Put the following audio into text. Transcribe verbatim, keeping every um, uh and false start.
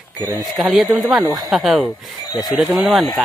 Keren sekali ya teman-teman. Wow. Ya sudah teman-teman.